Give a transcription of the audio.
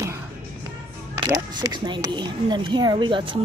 Yep, $6.90. And then here we got some